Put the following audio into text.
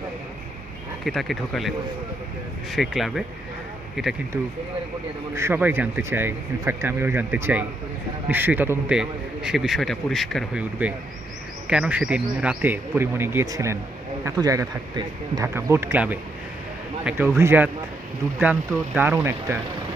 কে তাকে ঢোকালেন সেই ক্লাবে? এটা কিন্তু সবাই জানতে চায়, ইনফ্যাক্ট আমিও জানতে চাই। নিশ্চয়ই তদন্তে সে বিষয়টা পরিষ্কার হয়ে উঠবে, কেন সেদিন রাতে পরীমনি গিয়েছিলেন এত জায়গা থাকতে ঢাকা বোট ক্লাবে। একটা অভিজাত, দুর্দান্ত, দারুণ একটা।